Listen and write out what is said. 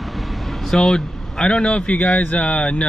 So I don't know if you guys know.